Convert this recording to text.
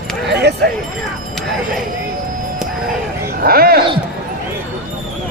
ఆ!